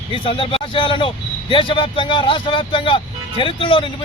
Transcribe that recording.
ఈ సందర్భ ఆశయాలను దేశవ్యాప్తంగా, రాష్ట్ర వ్యాప్తంగా చరిత్రలో.